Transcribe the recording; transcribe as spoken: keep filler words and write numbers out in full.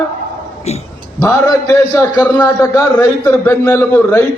ಭಾರತ ದೇಶ, ಕರ್ನಾಟಕ ರೈತರ ಬೆನ್ನೆಲುಬು. ರೈತ.